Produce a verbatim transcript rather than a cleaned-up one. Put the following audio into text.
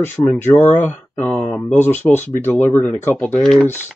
From Injora. Um, those are supposed to be delivered in a couple days.